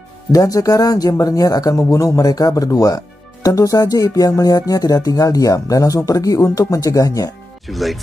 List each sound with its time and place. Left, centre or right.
0.3 s speech: left
7.6 s speech: centre